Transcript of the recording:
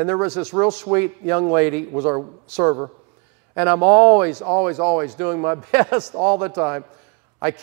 And there was this real sweet young lady, was our server, and I'm always, always, always doing my best all the time. I